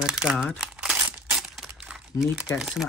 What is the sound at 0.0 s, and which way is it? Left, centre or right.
Crumpling, centre.